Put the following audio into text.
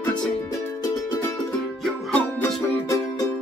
Could see you home with me.